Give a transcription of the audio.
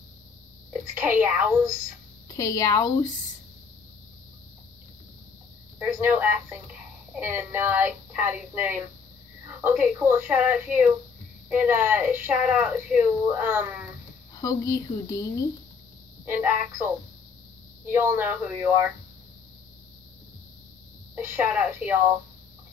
It's Chaos. Chaos. There's no S in Caddy's name. Okay, cool. Shout out to you. And shout out to Hoagie Houdini. And Axel. Y'all know who you are. A shout out to y'all.